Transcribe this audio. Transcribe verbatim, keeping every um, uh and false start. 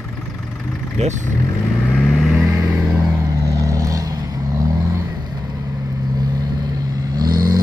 Yes.